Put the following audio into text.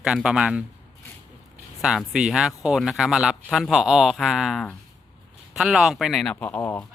กันประมาณ 3 4 5 คนนะคะ มารับท่านผอค่ะ ท่านรองไปไหนนะผอ.